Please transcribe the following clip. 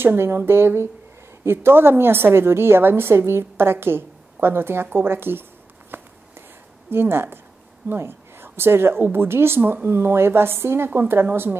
Onde não deve. E toda a minha sabedoria vai me servir para quê? Quando tem a cobra aqui. De nada, não é? Ou seja, o budismo não é vacina contra nós mesmos.